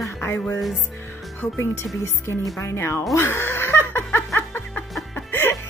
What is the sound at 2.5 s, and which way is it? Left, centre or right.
Speech, left.